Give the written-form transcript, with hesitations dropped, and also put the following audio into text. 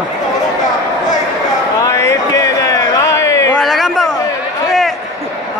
Vai, piede, vai! Vai, la gamba! Sì.